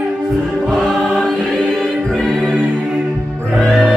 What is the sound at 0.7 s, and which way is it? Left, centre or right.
Choir, centre.